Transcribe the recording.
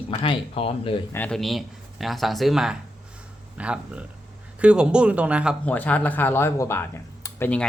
มาให้พร้อมเลยนะตัวนี้นะสั่งซื้อมานะครับ คือผมพูดตรงๆนะครับ หัวชาร์จราคา100กว่าบาทเนี่ยเป็นยังไง